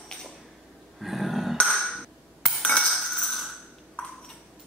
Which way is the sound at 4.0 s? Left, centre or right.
Centre.